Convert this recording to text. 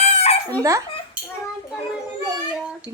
എന്താ?